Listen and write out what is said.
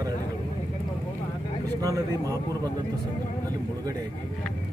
ಹಳ್ಳಿಗಳು ಕೃಷ್ಣಾ ನದಿ ಮಹಾಪೂರ ಬಂದಂಥ ಸಂದರ್ಭದಲ್ಲಿ ಮುಳುಗಡೆಯಾಗಿ.